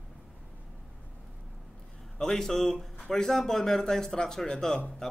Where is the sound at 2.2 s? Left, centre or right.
Centre.